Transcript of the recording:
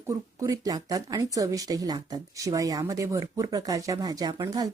कुरकुरीत लागतात आणि चविष्टही लागतात. शिवाय यामध्ये भरपूर प्रकारच्या भाज्या आपण घालतो.